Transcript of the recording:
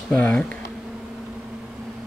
Back.